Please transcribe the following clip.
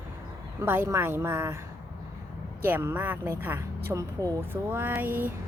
ใบใหม่มา แจ่มมากเลยค่ะ ชมพูสวย